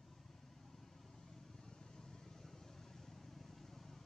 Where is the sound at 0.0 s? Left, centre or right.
Centre.